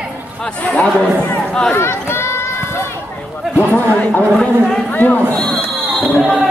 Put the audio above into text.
Lagos. Apa terjadi? Dimas.